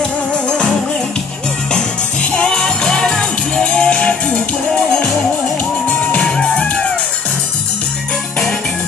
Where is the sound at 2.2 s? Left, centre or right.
Left.